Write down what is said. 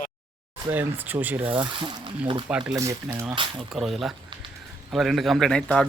Friends చూసిర్రు కదా, 3 పార్టీలు అని చెప్పినా కదా ఒక్క రోజులా. అలా 2 కంప్లీట్ అయ్యి థర్డ్.